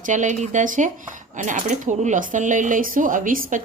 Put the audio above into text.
લઈ લીધા છે અને આપણે થોડું લસણ લઈ લઈશું. આ 20